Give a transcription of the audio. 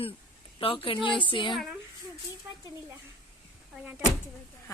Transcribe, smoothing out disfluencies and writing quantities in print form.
Token use ചെയ്യാം. എനിക്ക് പറ്റുന്നില്ല, അപ്പൊ ഞാൻ ടോയ്ലറ്റിൽ പോയിട്ട്.